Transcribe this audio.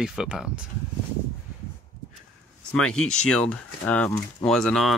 Foot-pounds. So my heat shield wasn't on.